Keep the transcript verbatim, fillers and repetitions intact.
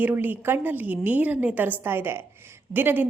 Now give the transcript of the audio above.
ಈರುಳ್ಳಿ ಕಣ್ಣಲ್ಲಿ ನೀರನ್ನೇ ತರಿಸ್ತಾ ಇದೆ. ದಿನದಿಂದ.